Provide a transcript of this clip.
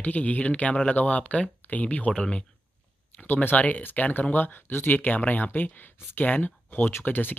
ठीक है, ये हिडन कैमरा लगा हुआ आपका कहीं भी होटल में। तो मैं सारे स्कैन करूंगा दोस्तों, ये कैमरा यहाँ पे स्कैन हो चुका है, जैसे कि।